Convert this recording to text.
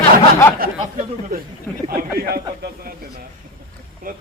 आम्ही ह्या मतदारसंघात आहे ना.